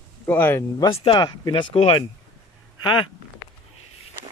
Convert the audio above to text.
Kuan, basta pinaskuhan. Ha?